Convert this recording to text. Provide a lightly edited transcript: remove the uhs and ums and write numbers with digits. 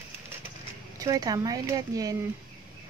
ช่วยทำให้เลือดเย็น